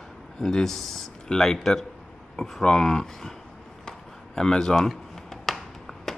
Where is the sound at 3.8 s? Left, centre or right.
Centre.